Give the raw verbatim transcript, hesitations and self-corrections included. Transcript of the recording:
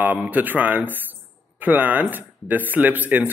Um, to transplant the slips into